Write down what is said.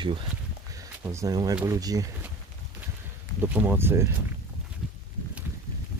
Od znajomego ludzi do pomocy.